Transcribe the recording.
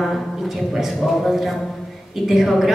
I ciepłe słowo z rana, i tych.